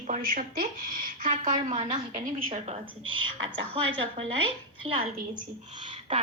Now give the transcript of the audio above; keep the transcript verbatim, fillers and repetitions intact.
পরের শব্দে হ্যাকার মানা, এখানে বিসর্গ আছে। আচ্ছা, হয় জফলায় লাল দিয়েছি।